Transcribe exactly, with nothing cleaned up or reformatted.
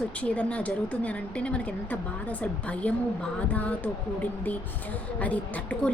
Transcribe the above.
వచ్చి ఏదన్నా జరుగుతుంది అని అంటేనే మనకి ఎంత బాధ, అసలు భయము బాధతో కూడింది, అది తట్టుకో.